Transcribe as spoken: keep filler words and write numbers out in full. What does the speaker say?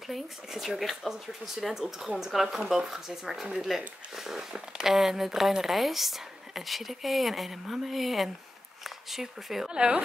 Links. Ik zit hier ook echt als een soort van student op de grond. Ik kan ook gewoon boven gaan zitten, maar ik vind dit leuk. En met bruine rijst. En shiitake en edamame en superveel. Hallo.